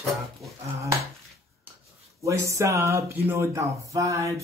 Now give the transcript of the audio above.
What's up? You know the vibes.